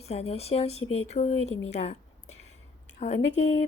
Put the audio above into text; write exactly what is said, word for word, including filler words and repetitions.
사 년 시월 십일 토요일입니다. 어, 엠비케이.